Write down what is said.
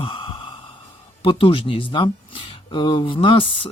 Потужність. Да? В нас